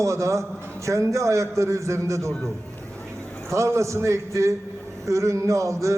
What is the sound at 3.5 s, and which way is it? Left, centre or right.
A man's voice, right.